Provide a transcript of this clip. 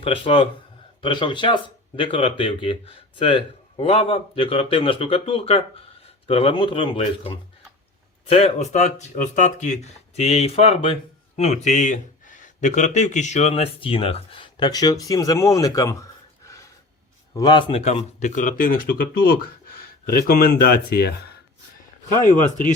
Прийшов час декоративки. Це лава, декоративна штукатурка з перламутровим блиском. Це остатки цієї фарби, ну, цієї декоративки, що на стінах. Так що всім замовникам, власникам декоративних штукатурок рекомендація. Хай у вас трішки.